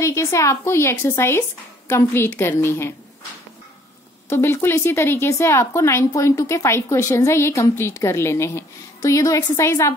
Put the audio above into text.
तरीके से आपको ये एक्सरसाइज कंप्लीट करनी है। तो बिल्कुल इसी तरीके से आपको 9.2 के 5 क्वेश्चंस है ये कंप्लीट कर लेने हैं। तो ये दो एक्सरसाइज आप।